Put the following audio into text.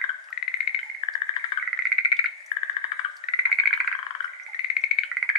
(no speech)